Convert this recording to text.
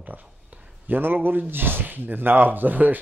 జనుల గురించి నా అబ్జర్వేషన్.